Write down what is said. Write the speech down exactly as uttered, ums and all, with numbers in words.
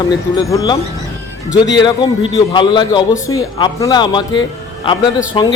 সামনে তুলে ধরলাম। যদি এরকম ভিডিও ভালো লাগে, অবশ্যই আপনারা আমাকে আপনাদের সঙ্গে।